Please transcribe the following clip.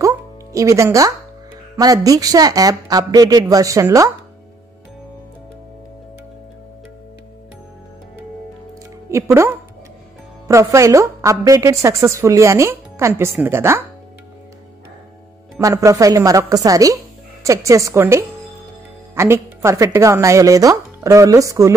ఈ విధంగా మన దీక్ష యాప్ అప్డేటెడ్ వర్షన్లో ఇప్పుడు profile updated successfully అని కనిపిస్తుంది కదా. మన ప్రొఫైల్ని మరొక్కసారి చెక్ చేసుకోండి, అన్ని పర్ఫెక్ట్గా ఉన్నాయో లేదో, రోలు, స్కూలు.